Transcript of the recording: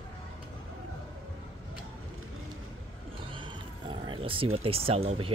All right, let's see what they sell over here.